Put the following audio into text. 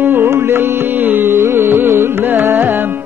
(no speech)